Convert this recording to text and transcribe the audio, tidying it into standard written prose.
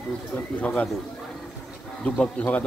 Do banco do jogador. Do banco do jogador.